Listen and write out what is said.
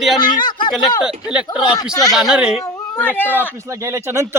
आम्ही कलेक्टर ऑफिसला जाणार आहे. कलेक्टर ऑफिसला गेल्याच्या नंतर.